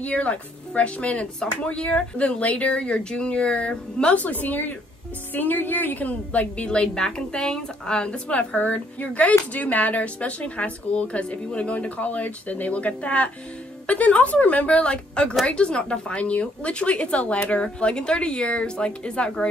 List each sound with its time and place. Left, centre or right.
0.0 s a woman's voice: left